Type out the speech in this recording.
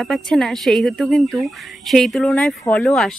পাচ্ছে না, সেই হেতু কিন্তু সেই তুলনায় ফলও আসছে।